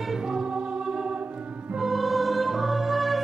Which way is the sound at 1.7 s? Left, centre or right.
Centre.